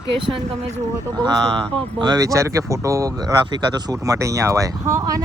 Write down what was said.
Location તમે જુઓ તો બહુ superb, બહુ અમે વિચાર્યું કે ફોટોગ્રાફી કાં તો શૂટ માટે અહીંયા અવાય. હા, અને.